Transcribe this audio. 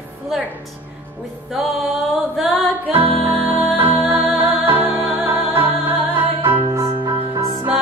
Flirt with all the guys.